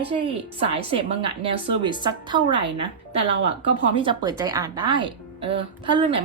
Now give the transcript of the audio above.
ไม่ใช่สายเสพมังงะแนว service สักเท่าไหร่นะ แต่เราอ่ะก็พร้อมที่จะเปิดใจอ่านได้ เออ ถ้าเรื่องไหน